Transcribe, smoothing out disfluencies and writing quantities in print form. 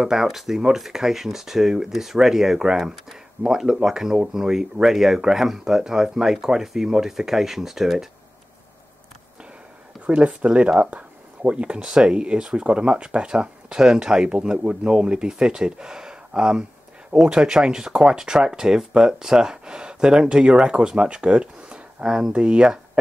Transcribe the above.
About the modifications to this radiogram. Might look like an ordinary radiogram, but I've made quite a few modifications to it. If we lift the lid up, what you can see is we've got a much better turntable than that would normally be fitted. Auto changes are quite attractive, but they don't do your records much good. And the